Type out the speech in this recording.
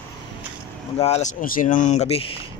Mag alas 11 ng gabi.